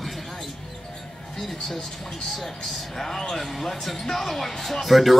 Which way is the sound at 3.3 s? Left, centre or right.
Centre.